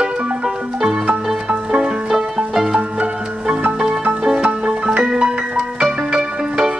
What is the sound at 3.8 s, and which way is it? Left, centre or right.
Music, right.